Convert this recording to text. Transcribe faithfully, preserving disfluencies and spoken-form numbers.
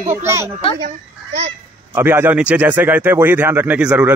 अभी आ जाओ नीचे, जैसे गए थे वही ध्यान रखने की जरूरत।